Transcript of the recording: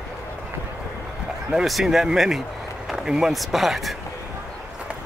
I've never seen that many in one spot.